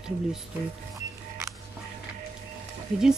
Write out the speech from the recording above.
Рублей стоит. Единственное,